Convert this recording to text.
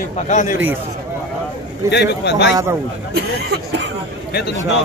Pra cá, nego. Preço. E aí, meu compadre, vai? Hoje. Entra no